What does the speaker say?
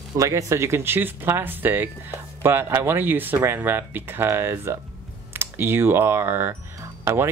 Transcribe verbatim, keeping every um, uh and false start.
Like I said, you can choose plastic, but I want to use saran wrap because you are, I want to